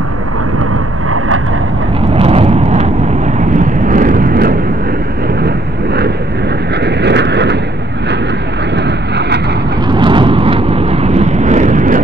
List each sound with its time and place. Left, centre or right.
2.1 s vehicle: right
3.9 s vehicle: right
6.8 s vehicle: right
8.7 s boat: right
9.8 s vehicle: centre